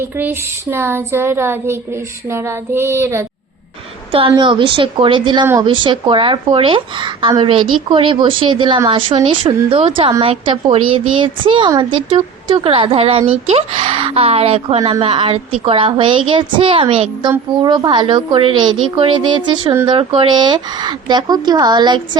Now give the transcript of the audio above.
কৃষ্ণ, জয় রাধে কৃষ্ণ, রাধে রাধে। তো আমি অভিষেক করে দিলাম। অভিষেক করার পরে আমি রেডি করে বসিয়ে দিলাম আসনে। সুন্দর জামা একটা পরিয়ে দিয়েছি আমাদের টুকটুক রাধারানীকে। আর এখন আমার আরতি করা হয়ে গেছে। আমি একদম পুরো ভালো করে রেডি করে দিয়েছি সুন্দর করে। দেখো কি ভালো লাগছে।